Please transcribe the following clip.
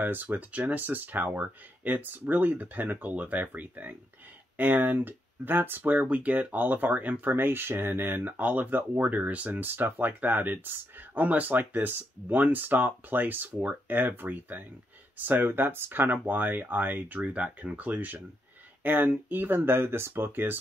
Because with Genesis Tower, it's really the pinnacle of everything. And that's where we get all of our information and all of the orders and stuff like that. It's almost like this one-stop place for everything. So that's kind of why I drew that conclusion. And even though this book is